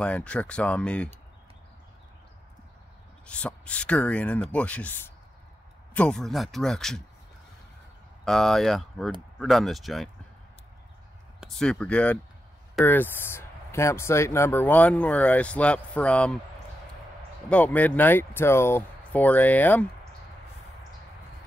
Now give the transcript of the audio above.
Playing tricks on me. Something scurrying in the bushes. It's over in that direction. Yeah, we're done this joint. Super good. Here is campsite number 1 where I slept from about midnight till 4 a.m.